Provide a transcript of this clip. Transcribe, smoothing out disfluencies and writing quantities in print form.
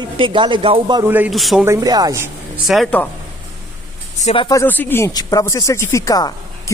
Pegar legal o barulho aí do som da embreagem, certo? Ó, você vai fazer o seguinte, para você certificar que